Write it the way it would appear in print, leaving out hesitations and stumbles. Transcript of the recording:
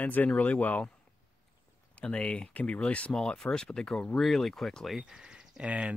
Blends in really well, and they can be really small at first, but they grow really quickly. And